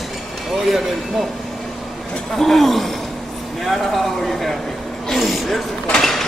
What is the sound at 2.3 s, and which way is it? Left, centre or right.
A man's voice, centre.